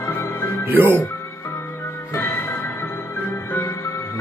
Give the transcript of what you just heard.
Yo!